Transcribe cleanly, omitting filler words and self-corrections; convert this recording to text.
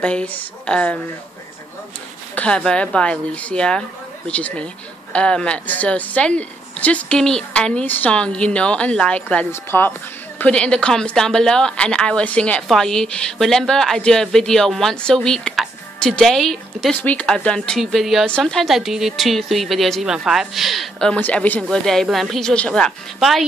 Bass cover by Alicia, which is me. So just give me any song you know and like that is pop. Put it in the comments down below and I will sing it for you. Remember, I do a video once a week. Today, this week, I've done 2 videos. Sometimes I do 2, 3 videos, even 5, almost every single day. But then please watch out for that. Bye.